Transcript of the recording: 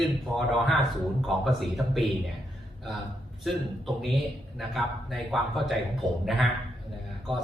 ยื่นภด50ของภาษีทั้งปีเนี่ย ซึ่งตรงนี้นะครับในความเข้าใจของผมนะฮะ ก็